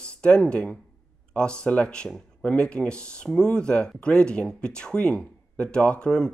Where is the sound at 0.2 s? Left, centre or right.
Centre.